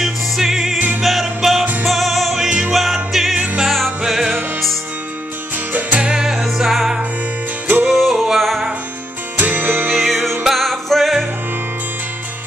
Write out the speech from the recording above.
You've seen better, but for you I did my best. But as I go, I think of you, my friend.